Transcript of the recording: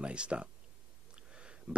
Ista.